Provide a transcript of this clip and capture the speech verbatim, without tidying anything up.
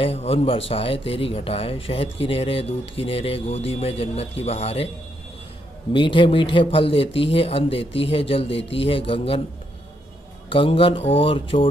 उन बरसाए तेरी घटाएं, शहद की नहरें, दूध की नहरें, गोदी में जन्नत की बहारें, मीठे मीठे फल देती है, अन्न देती है, जल देती है, गंगन कंगन और चोड़।